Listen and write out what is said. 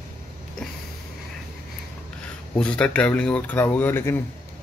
हो सकता है ट्रैवलिंग के वक्त ख़राब हो गया, लेकिन।